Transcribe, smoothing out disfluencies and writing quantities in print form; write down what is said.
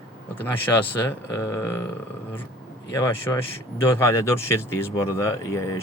Bakın aşağısı yavaş yavaş 4, hala 4 şeritteyiz bu arada.